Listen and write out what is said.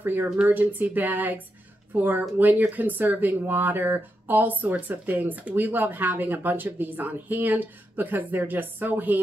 For your emergency bags, for when you're conserving water, all sorts of things. We love having a bunch of these on hand because they're just so handy.